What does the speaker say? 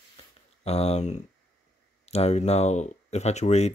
Now if I to read.